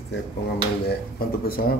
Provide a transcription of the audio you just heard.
Póngame ¿cuánto pesa?